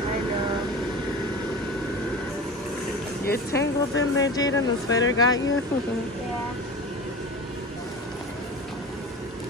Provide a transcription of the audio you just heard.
I know. You're tangled in there, Jaden. The spider got you? Yeah.